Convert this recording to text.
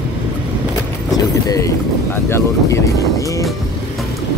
Ciwidey. Nah, jalur kiri ini.